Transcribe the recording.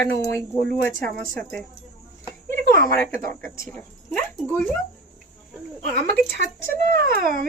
ওই গোলু আছে আমার সাথে, এরকম আমার একটা দরকার ছিল না। গোলু আমাকে ছাড়ছে না। আমি।